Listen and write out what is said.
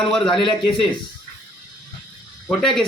झालेल्या केसेस, खोट्या केसेस.